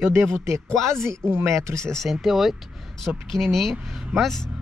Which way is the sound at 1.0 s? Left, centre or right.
Right.